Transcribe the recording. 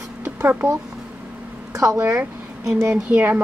The purple color, and then here I'm